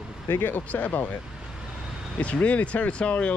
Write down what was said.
They get upset about it. It's really territorial.